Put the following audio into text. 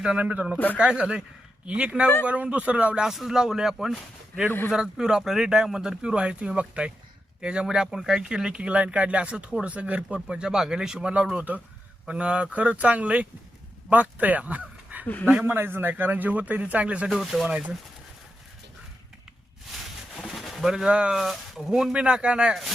नाही मित्रांनो, कारण काय झालंय की एक नाही उगावलं दुसरं लावलं, असंच लावलंय आपण. रेड गुजरात प्युरो, आपला रेड डायमंड प्युरो आहे, तुम्ही बघताय. त्याच्यामध्ये आपण काय केलं की लाईन काढली, असं थोडंसं घरपरपंच्या भागाला हिशोबाने लावलं होतं. पण खरंच चांगलं आहे, भागतंय, नाही म्हणायचं नाही, कारण जे होतंय ते चांगल्यासाठी होतं म्हणायचं. बरं, होऊन बी ना काय नाही.